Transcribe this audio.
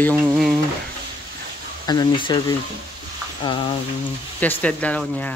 Yung ano ni Sir, tested na raw niya.